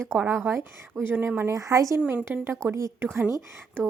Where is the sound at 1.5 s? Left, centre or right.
Right.